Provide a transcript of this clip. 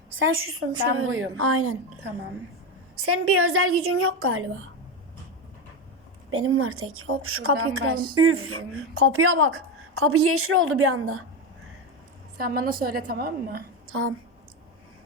Sen şusun şöyle. Ben buyum. Aynen. Tamam. Senin bir özel gücün yok galiba. Benim var tek. Hop şu kapıyı Buradan kıralım. Üf. başlayalım. Kapıya bak. Kapı yeşil oldu bir anda. Sen bana söyle, tamam mı? Tamam.